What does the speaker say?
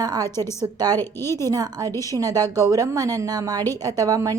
ಆಚರಿಸುತ್ತಾರೆ. ಈ ದಿನ ಅರಿಶಿಣದ ಗೌರಮ್ಮನನ್ನು ಮಾಡಿ ಅಥವಾ.